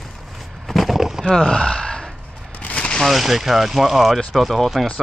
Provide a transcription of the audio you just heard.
Mother's Day cards. Oh, I just spilled the whole thing of